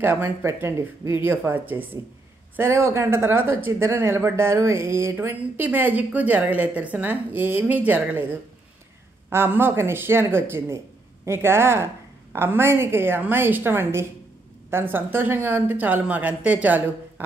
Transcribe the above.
Comment పెట్టండి video pause చేసి. సరే, ఒక గంట తర్వాత వచ్చి ఇద్దరు నిలబడ్డారు. ఎటువంటి మ్యాజిక్ జరగలేదు తెలిసిన, ఏమీ జరగలేదు. ఆ అమ్మ ఒక నిశ్చయానికి వచ్చింది. ఇక అమ్మాయి ఇష్టం అండి, తను సంతోషంగా ఉంటే చాలు, మాకు అంతే చాలు.